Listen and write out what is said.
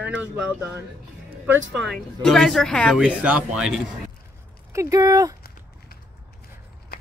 And it was well done. But it's fine. You guys are happy. Zoe, stop whining. Good girl.